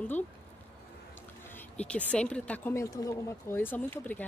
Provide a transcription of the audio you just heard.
E que sempre está comentando alguma coisa. Muito obrigada.